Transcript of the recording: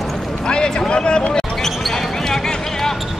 哎呀，